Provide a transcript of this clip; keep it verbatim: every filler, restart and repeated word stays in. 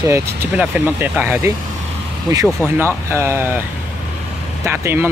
تتبنى في المنطقة هذه. ونشوفوا هنا آه تعطي.